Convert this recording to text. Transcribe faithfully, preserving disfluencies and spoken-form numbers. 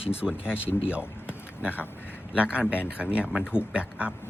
ชิ้นส่วนแค่ชิ้นเดียว นะครับ และการแบนครั้งเนี้ยมันถูก back up.